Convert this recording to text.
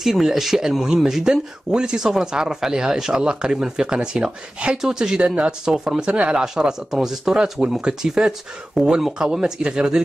من الأشياء المهمة جدا والتي سوف نتعرف عليها إن شاء الله قريبا في قناتنا، حيث تجد أنها تتوفر مثلا على عشرات الترانزستورات والمكثفات والمقاومات إلى غير ذلك.